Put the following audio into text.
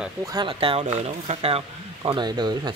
Cũng khá là cao, đời nó cũng khá cao. Con này đời sản.